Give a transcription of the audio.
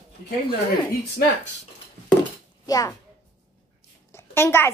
You came down here to eat snacks. Yeah. And guys,